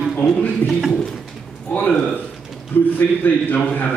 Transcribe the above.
Only people on earth who think they don't have